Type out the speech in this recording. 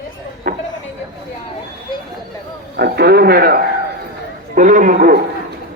తెలుగు మేడ తెలుగు ముగ్గు.